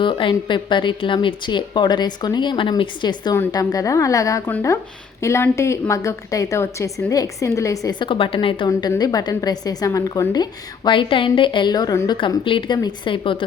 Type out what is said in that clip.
And pepper ఇట్లా మిర్చి powder వేసుకొని మనం మిక్స్ చేస్తూ ఉంటాం కదా. అలా కాకుండా ఇలాంటి మగ్ ఒకటి అయితే వచ్చేసింది. ఎగ్స్ ఇందులో వేసేసి ఒక బటన్ అయితే ఉంటుంది. బటన్ ప్రెస్ చేసామనుకోండి, white and yellow రెండు కంప్లీట్గా మిక్స్ అయిపోతుంది.